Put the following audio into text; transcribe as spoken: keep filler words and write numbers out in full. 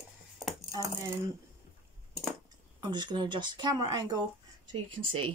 And then I'm just going to adjust the camera angle so you can see.